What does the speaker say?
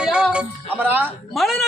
அமரா. மலை.